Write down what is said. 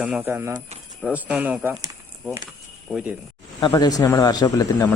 നോക്കാം, എന്നാൽ പ്രശ്നം നോക്കാം. അപ്പോൾ പോയിട്ടായിരുന്നു. അപ്പോൾ ഗൈസ്, നമ്മൾ വർക്ക്ഷോപ്പിലെത്തിയിട്ട് നമ്മൾ.